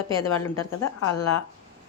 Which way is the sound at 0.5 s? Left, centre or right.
Left.